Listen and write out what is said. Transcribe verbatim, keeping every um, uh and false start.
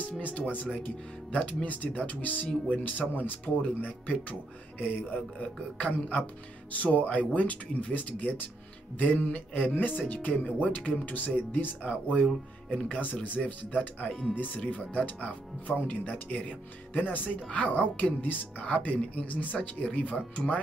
Mist was like that mist that we see when someone's pouring like petrol uh, uh, uh, coming up. So I went to investigate. Then a message came, a word came to say these are oil and gas reserves that are in this river, that are found in that area. Then I said, how, how can this happen in, in such a river? To my